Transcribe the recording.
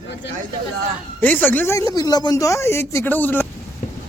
हे सगळे साईडला फिरला पण तो हा, एक तिकडे उजला.